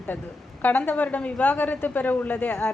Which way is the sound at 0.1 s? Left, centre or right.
Left.